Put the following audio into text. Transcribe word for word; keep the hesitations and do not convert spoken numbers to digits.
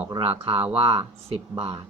ราคาว่าสิบบาท